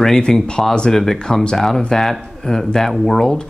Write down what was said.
Anything positive that comes out of that world.